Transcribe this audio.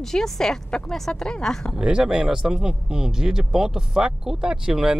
Dia certo para começar a treinar. Veja bem, nós estamos num dia de ponto facultativo, não é